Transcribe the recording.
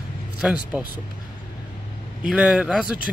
W ten sposób. Ile razy